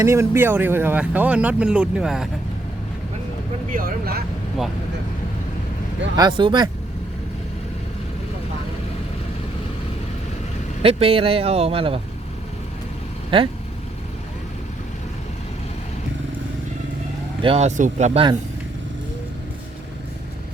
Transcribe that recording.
อันนี้มันเบี้ยวดิวะอ๋อน็อตมันหลุดนี่หว่า มันเบี้ยวนั่นละ ว่ะ เอาสูบไหม เฮ้ยเปอะไรเอาออกมาหรอวะ ฮะ เดี๋ยวเอาสูบกลับบ้าน